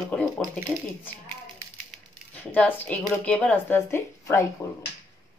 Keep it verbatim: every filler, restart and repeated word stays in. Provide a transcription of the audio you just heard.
করে উপর থেকে দিচ্ছি। জাস্ট এগুলোকে এবার আস্তে আস্তে ফ্রাই করব।